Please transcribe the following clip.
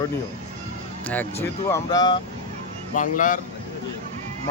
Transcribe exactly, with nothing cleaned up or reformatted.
করণীয়। একদম। যেহেতু আমরা বাংলার।